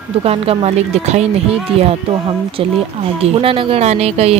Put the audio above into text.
दुकान का मालिक दिखाई नहीं दिया तो हम चले आगे। गुनानगर आने का।